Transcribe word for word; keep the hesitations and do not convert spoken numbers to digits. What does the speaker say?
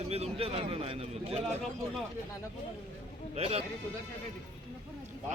మీద ఉంటే రండి నాయన మీరు. రైట్.